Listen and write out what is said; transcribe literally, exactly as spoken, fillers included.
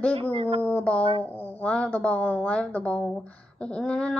Big ball. I have the ball. I have the ball. No, no, no.